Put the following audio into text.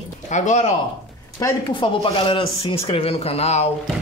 Agora, ó, pede por favor pra galera se inscrever no canal.